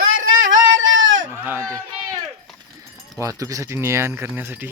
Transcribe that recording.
महादेव. वाहतुकीसाठी ने आण करण्यासाठी.